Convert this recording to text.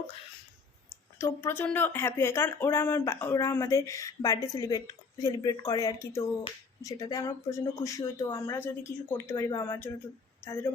তো প্রচণ্ড হ্যাপি হয়, কারণ ওরা আমাদের birthday celebrate celebrate করে আর কি। তো সেটাতে আমরা প্রচণ্ড খুশি হই। তো আমরা যদি কিছু করতে পারি বাবা মার জন্য, তো তাদেরও।